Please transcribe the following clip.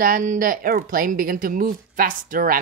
Then the airplane began to move faster.